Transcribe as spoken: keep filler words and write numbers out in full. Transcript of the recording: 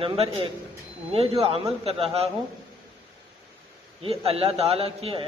Number एक, मैं जो अमल कर रहा हूँ ये अल्लाह ताला के।